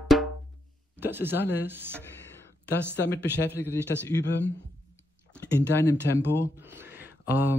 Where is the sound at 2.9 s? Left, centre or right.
Left.